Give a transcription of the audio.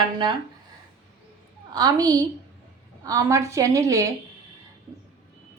রান্না। আমি আমার চ্যানেলে।